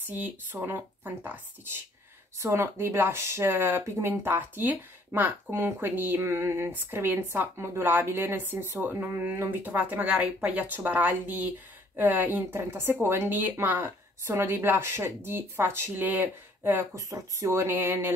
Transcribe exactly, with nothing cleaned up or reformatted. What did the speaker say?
Sì, sono fantastici. Sono dei blush eh, pigmentati, ma comunque di mh, scrivenza modulabile, nel senso non, non vi trovate magari il pagliaccio Baraldi eh, in trenta secondi, ma sono dei blush di facile eh, costruzione nel